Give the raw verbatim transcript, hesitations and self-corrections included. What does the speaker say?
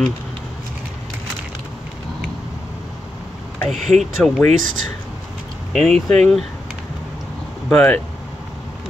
I hate to waste anything, but